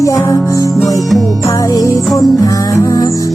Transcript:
ยา หน่วยกู้ภัยค้นหา